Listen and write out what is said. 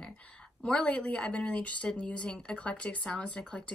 More lately, I've been really interested in using eclectic sounds and eclectic